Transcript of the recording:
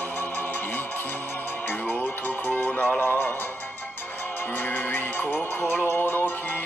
生きる男なら古い心の。